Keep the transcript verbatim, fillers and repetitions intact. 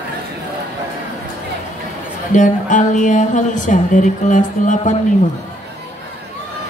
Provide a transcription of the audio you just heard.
Dan Alia Halisha dari kelas delapan lima.